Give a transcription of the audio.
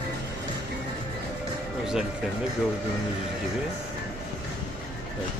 Özelliklerinde gördüğünüz gibi. Evet.